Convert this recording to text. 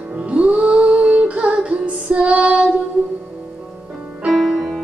Nunca cansado.